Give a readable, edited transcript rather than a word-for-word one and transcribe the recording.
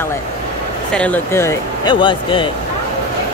Said it looked good. It was good.